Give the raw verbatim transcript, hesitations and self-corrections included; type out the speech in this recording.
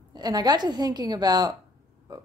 And I got to thinking about